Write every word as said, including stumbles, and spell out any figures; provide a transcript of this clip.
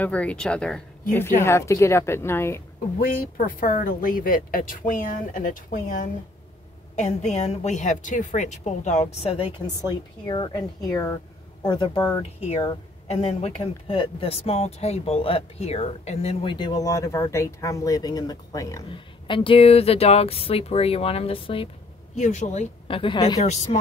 Over each other You if you have to get up at night? We prefer to leave it a twin and a twin, and then we have two French bulldogs so they can sleep here and here, or the bird here, and then we can put the small table up here, and then we do a lot of our daytime living in the clan. And do the dogs sleep where you want them to sleep? Usually. Okay. But they're small.